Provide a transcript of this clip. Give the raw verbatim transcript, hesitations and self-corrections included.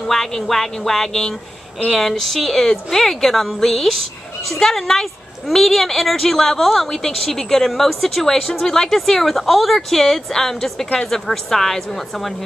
Wagging, wagging, wagging, and she is very good on leash. She's got a nice medium energy level, and we think she'd be good in most situations. We'd like to see her with older kids, um, just because of her size. We want someone who